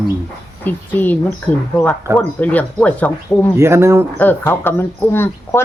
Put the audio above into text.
44 มันขึ้น เพราะว่าคนไปเลี้ยงควายสองกลุ่ม อีกอันหนึ่ง เออ เขาก็มันกลุ่มค